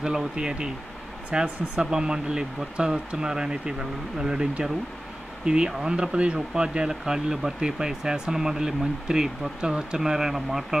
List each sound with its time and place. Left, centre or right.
0.0 s speech: centre